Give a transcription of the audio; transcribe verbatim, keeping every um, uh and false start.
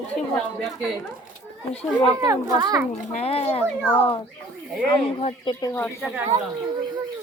এসে বসে বসেনি। হ্যাঁ, ঘর, আম ঘর, পেঁপে ঘর, সব ঘর।